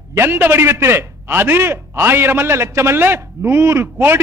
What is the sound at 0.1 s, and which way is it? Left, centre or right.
A man's voice, right.